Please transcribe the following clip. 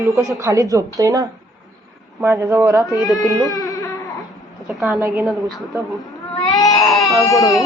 पिल्लू कसं खाली झोपतंय ना, माझ्याजवळ राहतं इथं पिल्लू, त्याच्या काना गिनात घुसलं तर अवघड होईल.